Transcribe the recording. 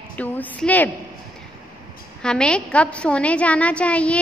To sleep? हमें कब सोने जाना चाहिए?